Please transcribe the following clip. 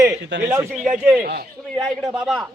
हे लव शिंग्याचे. तुम्ही या इकडे बाबा.